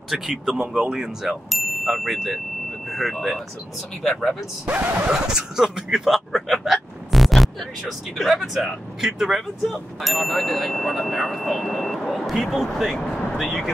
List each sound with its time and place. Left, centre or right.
0.1 s speech: centre
1.3 s chime: centre
2.9 s speech: centre
4.6 s speech: right
5.1 s speech: centre